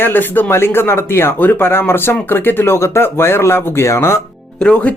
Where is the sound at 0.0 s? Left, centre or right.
Left.